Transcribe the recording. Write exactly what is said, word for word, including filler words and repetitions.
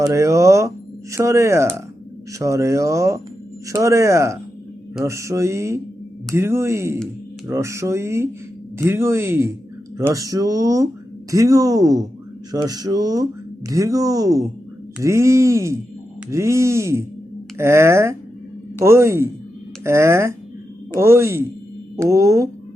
সরেয় সরেয়া, সরেয় সরেয়া, হ্রস্বই দীর্ঘই, হ্রস্বই দীর্ঘই, হ্রস্ব দীর্ঘ, হ্রস্ব দীর্ঘ, রি রি, এ ঐ, এ ঐ, ও।